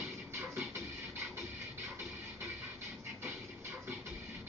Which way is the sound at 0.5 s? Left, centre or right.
Right.